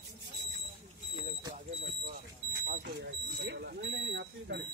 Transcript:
ये लोग तो आगे बैठवा, नहीं, नहीं, आप ही।